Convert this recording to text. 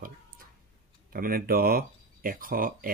তাৰমানে 10, 100।